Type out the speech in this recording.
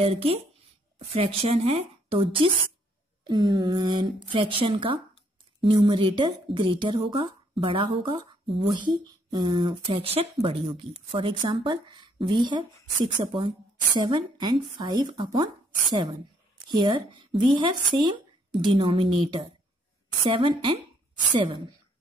के फ्रैक्शन है, तो जिस फ्रैक्शन का न्यूमरेटर ग्रेटर होगा, बड़ा होगा, वही फ्रैक्शन बड़ी होगी। For example we have 6/7 and 5/7. Here we have same denominator 7 and 7.